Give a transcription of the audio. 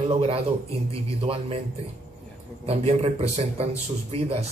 Logrado individualmente. También representan sus vidas.